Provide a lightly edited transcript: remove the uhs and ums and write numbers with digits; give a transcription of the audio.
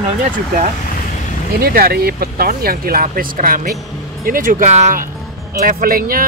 Juga ini dari beton yang dilapis keramik. Ini juga levelingnya.